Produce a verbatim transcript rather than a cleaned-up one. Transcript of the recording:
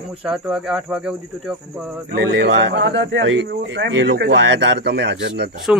હું સાત વાગે આઠ વાગ્યા સુધી તો ત્યાં એટલે લેવા એ- એ લોકો આયા તાર તમે હાજર નતા? શું?